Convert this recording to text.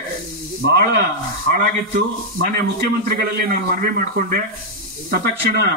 ಬಹಳ ಹಾಳಾಗಿತ್ತು. ಮಾನ್ಯ ಮುಖ್ಯಮಂತ್ರಿಗಳಲ್ಲಿ ನಾನು ಮನವಿ ಮಾಡಿಕೊಂಡೆ. ತತ್ಕ್ಷಣ.